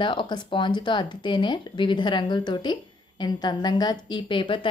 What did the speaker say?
ఒక స్పాంజ్తో అద్దితేనే వివిధ రంగులతోటి ఎంత అందంగా ఈ పేపర్.